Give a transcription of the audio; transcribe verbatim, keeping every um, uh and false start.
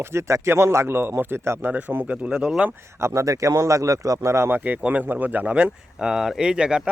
মসজিদটা কেমন লাগলো, মসজিদটা আপনাদের সম্মুখে তুলে ধরলাম। আপনাদের কেমন লাগলো একটু আপনারা আমাকে কমেন্টস মারফত জানাবেন। আর এই জায়গাটা।